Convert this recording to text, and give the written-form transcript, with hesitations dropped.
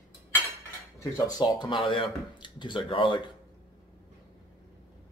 Taste that salt come out of there. Taste that garlic.